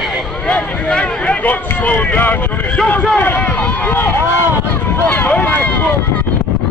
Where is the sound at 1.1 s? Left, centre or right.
Centre.